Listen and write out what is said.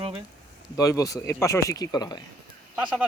হবে। 10 বছর। এর পাশাপাশি কি করা হয়? পাশাপাশি।